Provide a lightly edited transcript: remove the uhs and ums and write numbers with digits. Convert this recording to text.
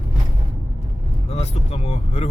На наступному.